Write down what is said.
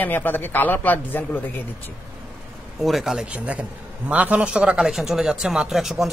আমি আপনাদেরকে colour plus ডিজাইনগুলো দেখিয়ে দিচ্ছি। ওরে কালেকশন দেখেন, মাথা নষ্ট করা কালেকশন চলে যাচ্ছে মাত্র 150।